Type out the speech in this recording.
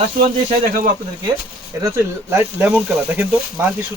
Last one যে শাড়ি দেখাবো আপনাদেরকে, এটা হচ্ছে light lemon colour. দেখেন তো মাল্টি।